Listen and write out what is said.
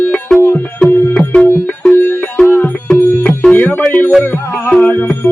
இளமையில் ஒரு ராகம்.